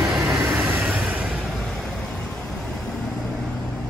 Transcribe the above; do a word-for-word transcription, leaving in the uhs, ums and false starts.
(no speech)